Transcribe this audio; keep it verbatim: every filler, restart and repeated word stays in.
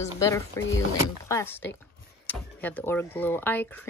Is better for you than plastic. We have the Orglow Eye Cream.